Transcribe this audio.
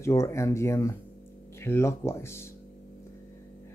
Your engine clockwise.